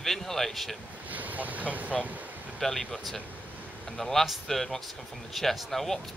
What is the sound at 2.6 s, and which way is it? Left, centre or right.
Speech, centre.